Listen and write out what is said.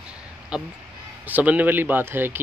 अब समझने वाली बात है कि।